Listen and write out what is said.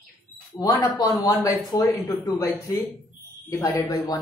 1 upon 1 by 4 into 2 by 3 divided by 1।